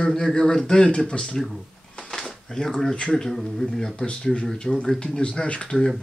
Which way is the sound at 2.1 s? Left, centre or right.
Centre.